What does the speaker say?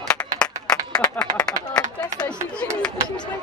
Oh, bless her. She's.